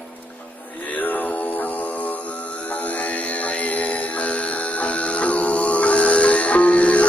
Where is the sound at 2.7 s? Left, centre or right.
Left.